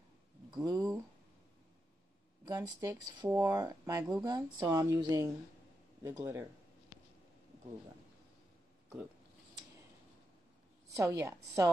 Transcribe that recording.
Glue gun sticks for my glue gun, so I'm using the glitter glue gun glue. So yeah, so.